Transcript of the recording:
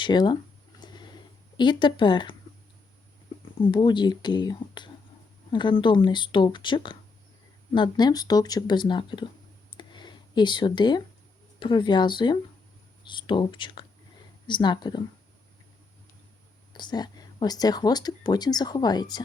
І тепер будь-який от рандомний стовпчик, над ним стовпчик без накиду. І сюди пров'язуємо стовпчик з накидом. Все. Ось цей хвостик потім заховається.